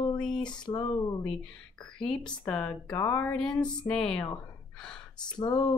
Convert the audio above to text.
Slowly creeps the garden snail. Slowly.